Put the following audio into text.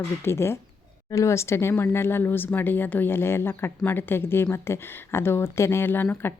ಬಿಟ್ಟಿದೆ. ಅದರಲ್ಲೂ ಅಷ್ಟೇ ಮಣ್ಣೆಲ್ಲ ಲೂಸ್ ಮಾಡಿ ಅದು ಎಲೆ ಎಲ್ಲ ಕಟ್ ಮಾಡಿ ತೆಗ್ದು ಮತ್ತು ಅದು ತೆನೆ ಎಲ್ಲನೂ ಕಟ್.